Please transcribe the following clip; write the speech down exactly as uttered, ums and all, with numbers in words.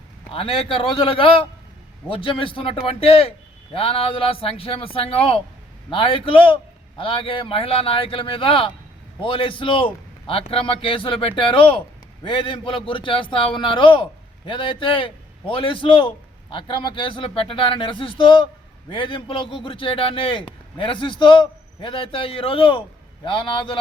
అనేక రోజులుగా ఉద్యమిస్తున్నటువంటి యానాదుల సంక్షేమ సంఘం నాయకులు అలాగే మహిళా నాయకుల మీద పోలీసులు అక్రమ కేసులు పెట్టారు, వేధింపులకు గురి చేస్తూ ఉన్నారు. ఏదైతే పోలీసులు అక్రమ కేసులు పెట్టడాన్ని నిరసిస్తూ, వేధింపులకు గురి చేయడాన్ని నిరసిస్తూ ఏదైతే ఈరోజు యానాదుల.